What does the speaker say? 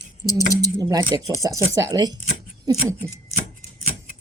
น้ำลายแตกสวะสะสวะสะเลย